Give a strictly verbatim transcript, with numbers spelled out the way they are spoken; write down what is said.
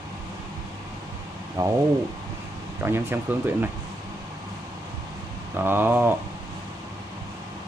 Đó, cho anh em xem khương tuyến này. Đó.